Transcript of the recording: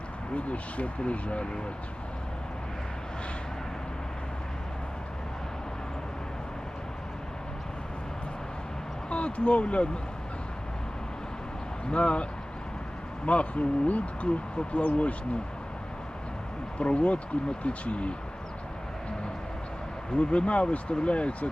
Буде ще прижарювати. От ловля на махову утку поплавочну, проводку на течії. Глибина виставляється.